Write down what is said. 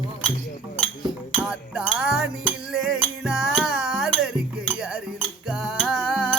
அத்தானி இல்லைனா ஆதரிக்க யார் இருக்கா?